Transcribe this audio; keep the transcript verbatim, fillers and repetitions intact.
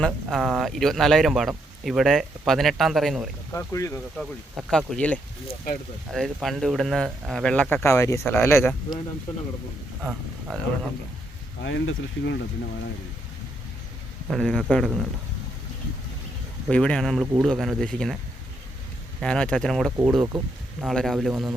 ആ, ഇരുപത്തിനാലായിരം പാടം. ഇവിടെ പതിനെട്ടാം തറയെന്ന് പറയും. കക്കാക്കുഴി, കക്കാക്കുഴി. കക്കാക്കുഴി അല്ലേ? അതായത് പണ്ട് ഇവിടുന്ന് ആ, വെള്ളക്കക്ക വാരിയ സ്ഥലം അല്ലേ ചാ? ആ, അത് നോക്കി. കായലിന്റെ സൃഷ്ടികളുണ്ട് പിന്നെ വരാനില്ല. അവിടെ കക്ക കിടക്കുന്നുണ്ടോ? അപ്പോൾ ഇവിടെയാണ് നമ്മൾ കൂട് വെക്കാൻ ഉദ്ദേശിക്കുന്നത്. ഞാനും അച്ചാച്ചനും കൂടെ കൂട് വെക്കും. നാളെ രാവിലെ വന്ന്.